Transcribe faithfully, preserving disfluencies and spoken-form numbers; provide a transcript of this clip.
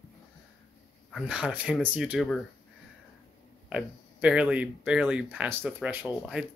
I'm not a famous YouTuber. I barely, barely passed the threshold. I